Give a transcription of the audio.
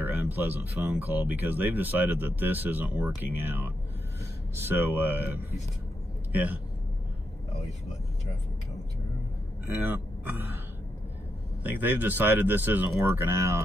Unpleasant phone call because they've decided that this isn't working out. So, yeah. Oh, he's letting the traffic come through. Yeah. I think they've decided this isn't working out.